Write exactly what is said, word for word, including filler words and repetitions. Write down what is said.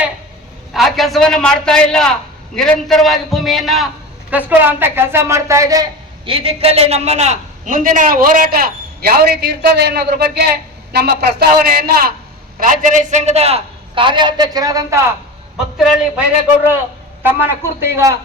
ಆ ಕೆಲಸವನ್ನು ಮಾಡ್ತಾ ಇಲ್ಲ. ನಿರಂತರವಾಗಿ ಭೂಮಿಯನ್ನ ಕಸ್ಕೊಳ್ಳೋ ಅಂತ ಕೆಲಸ ಮಾಡ್ತಾ ಇದೆ. ಈ ದಿಕ್ಕಲ್ಲಿ ನಮ್ಮನ್ನ ಮುಂದಿನ ಹೋರಾಟ ಯಾವ ರೀತಿ ಇರ್ತದೆ ಅನ್ನೋದ್ರ ಬಗ್ಗೆ ನಮ್ಮ ಪ್ರಸ್ತಾವನೆಯನ್ನ ರಾಜ್ಯ ರೈತ ಸಂಘದ ಕಾರ್ಯಾಧ್ಯಕ್ಷರಾದಂತ ಭಕ್ತರಳ್ಳಿ ಬೈರೇಗೌಡರು ತಮ್ಮನ್ನ ಕುರಿತು ಈಗ.